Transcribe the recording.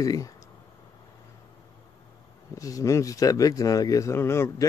This moon's just that big tonight, I guess. I don't know.